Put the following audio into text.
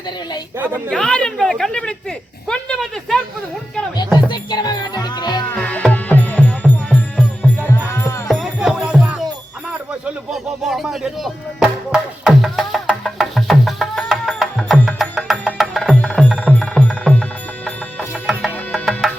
தெரியவில்லை. அவன் யார் என்பதை கண்டுபிடித்து கொண்டு வந்து சேர்ப்பது உன் கடமை. வெகு சீக்கிரமாக கண்டுபிடிக்கிறேன். அம்மா கிட்ட போய் சொல்லு. போ போ போ, அம்மா கிட்ட எடுத்து போ.